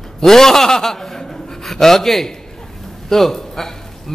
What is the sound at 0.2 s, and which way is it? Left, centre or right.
A man's voice, centre.